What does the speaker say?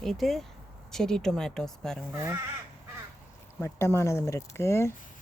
இது செரி டொமேட்டோஸ் பாருங்க, வட்டமானதும் இருக்குது.